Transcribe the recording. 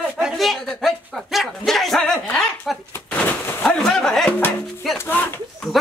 कथी?